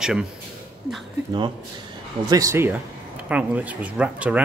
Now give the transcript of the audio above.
No. No? Well, this here, apparently this was wrapped around.